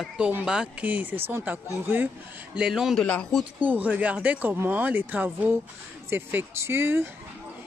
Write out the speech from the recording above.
Tomba qui se sont accourus le long de la route pour regarder comment les travaux s'effectuent.